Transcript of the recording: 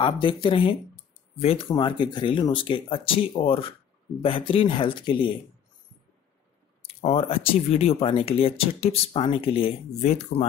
आप देखते रहें वेद कुमार के घरेलू नुस्खे अच्छी और बेहतरीन हेल्थ के लिए और अच्छी वीडियो पाने के लिए, अच्छे टिप्स पाने के लिए वेद कुमार।